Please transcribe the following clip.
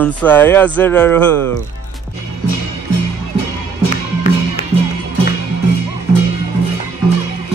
Sa ya zero.